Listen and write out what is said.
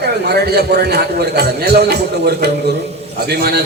मराठीच्या पोरांनी हात वर करा, मेलाव ना फोटो वर करून करून अभिमाना.